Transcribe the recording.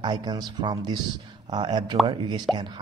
Icons from this app drawer, you guys can.